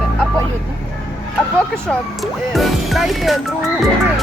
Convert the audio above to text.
А поки що чекайте другу.